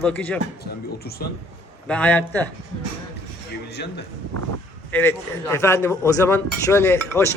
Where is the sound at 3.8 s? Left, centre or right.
Left.